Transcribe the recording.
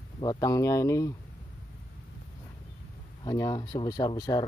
Batangnya ini hanya sebesar-besar.